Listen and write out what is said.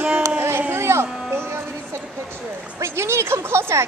Wait, Julio. Julio, we need to take a picture. Wait, you need to come closer.